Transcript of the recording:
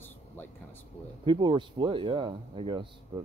Like kind of split. People were split, yeah, I guess. But.